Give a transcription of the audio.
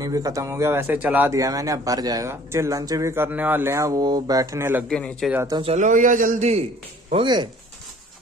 भी खत्म हो गया, वैसे चला दिया मैंने, अब भर जाएगा। फिर लंच भी करने वाले हैं, वो बैठने लग गए, नीचे जाता हूँ। चलो भैया जल्दी हो गए।